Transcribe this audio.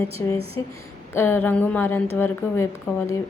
వేసి రంగు మారేంత వరకు వేపుకోవాలి.